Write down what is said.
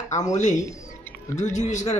আমলেই রুজি রোজগার।